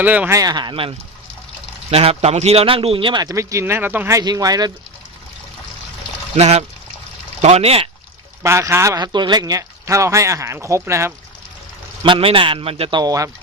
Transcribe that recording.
เริ่มให้อาหารมัน นะครับแต่บางทีเรานั่งดูอย่างเงี้ยมันอาจจะไม่กินนะเราต้องให้ทิ้งไว้แล้ว นะครับ ตอนเนี้ย ปลาคาร์ฟอะครับตัวเล็กอย่างเงี้ยถ้าเราให้อาหารครบนะครับ มันไม่นานมันจะโตครับ